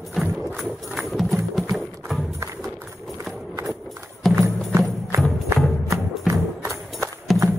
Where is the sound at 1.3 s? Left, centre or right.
Centre.